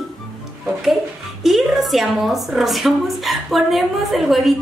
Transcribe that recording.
¿Ok? Y rociamos, rociamos, ponemos el huevito.